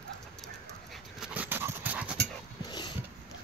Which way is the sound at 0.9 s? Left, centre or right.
Centre.